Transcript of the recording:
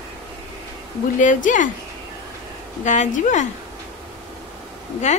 ବୁଲିବାକୁ ଯିବା, ଗାଁ ଯିବା, ଗାଁ।